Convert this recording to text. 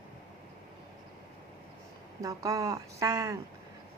แล้วก็สร้าง